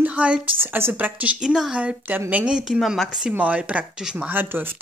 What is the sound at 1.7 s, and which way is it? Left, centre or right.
Speech, right.